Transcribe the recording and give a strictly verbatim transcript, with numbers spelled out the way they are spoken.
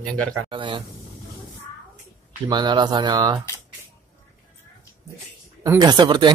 Menyegarkan katanya. Gimana rasanya? Enggak seperti yang